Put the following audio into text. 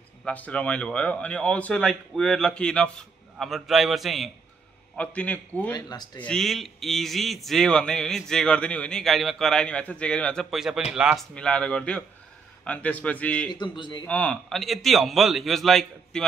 Last रमाइलो भयो। अनि also like we are lucky enough, हाम्रो ड्राइभर चाहिँ अति नै कुल, चिल, इजी, जे भन्दै नि हुने, जे गर्दै नि हुने, गाडीमा कराइ नि भएको छ, जे गरी भएको छ, पैसा पनि लास्ट मिलाएर गरिदियो। अनि त्यसपछि एकदम बुझ्ने। अनि यति humble, he was like.